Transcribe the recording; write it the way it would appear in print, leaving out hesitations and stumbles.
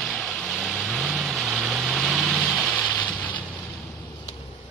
(no speech)